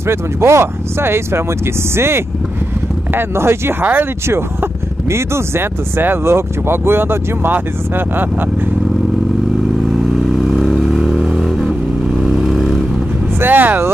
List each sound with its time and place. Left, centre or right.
0.0 s speech: right
9.8 s vehicle: centre
13.4 s vehicle: right